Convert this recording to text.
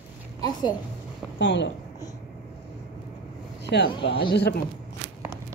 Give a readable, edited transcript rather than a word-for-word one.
ऐसे। पाँव लो, शाबाश। दूसरा पाँव।